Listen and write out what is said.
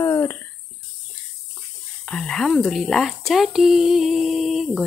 Alhamdulillah jadi.